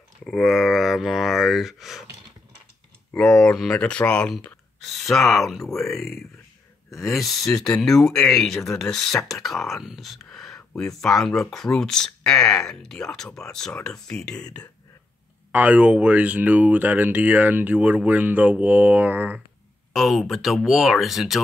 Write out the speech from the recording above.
Where am I? Lord Megatron. Soundwave. This is the new age of the Decepticons. We find recruits and the Autobots are defeated. I always knew that in the end you would win the war. Oh, but the war isn't